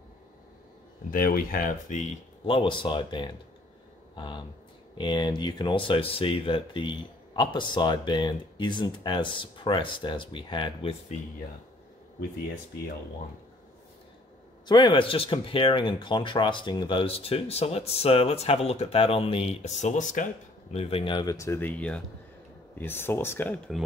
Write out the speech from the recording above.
And there we have the lower sideband. And you can also see that the upper sideband isn't as suppressed as we had with the SBL1. So anyway, it's just comparing and contrasting those two. So let's have a look at that on the oscilloscope. Moving over to the oscilloscope, and